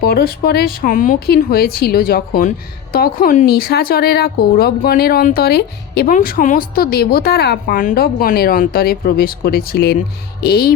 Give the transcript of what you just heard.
পরস্পরের সম্মুখীন হয়েছিল যখন, তখন নিশাচরেরা কৌরবগণের অন্তরে এবং সমস্ত দেবতারা পাণ্ডবগণের অন্তরে প্রবেশ করেছিলেন। এই।